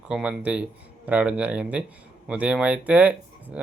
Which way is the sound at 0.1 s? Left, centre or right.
Centre.